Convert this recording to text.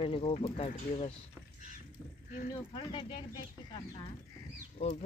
को काट लिया बस। फल देख देख के काटता है। और।